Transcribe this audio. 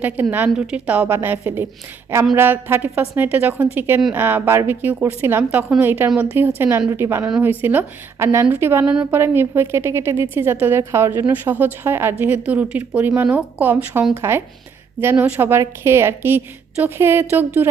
এটাকে নান রুটির তাওয়া বানায় ফেলি। আমরা 31st নাইটে যখন চিকেন বারবিকিউ করছিলাম তখনও এটার মধ্যেই হচ্ছে নান রুটি বানানো হয়েছিল। আর নান রুটি বানানোর পরে আমি এভাবে কেটে কেটে দিচ্ছি যাতে ওদের খাওয়ার জন্য সহজ হয়। আর যেহেতু রুটির পরিমাণও কম সংখ্যায়, যেন সবার খেয়ে আর কি চোখে চোখ জুড়ে।